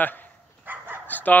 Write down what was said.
Stop.